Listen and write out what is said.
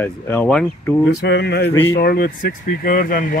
One, two, This one is installed with 6 speakers and